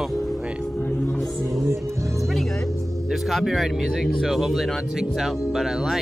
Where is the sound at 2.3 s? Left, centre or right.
Centre.